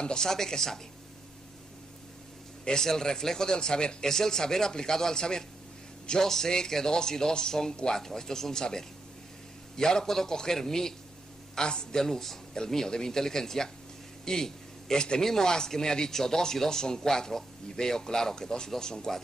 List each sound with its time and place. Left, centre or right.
0.0 s speech: centre
2.6 s speech: centre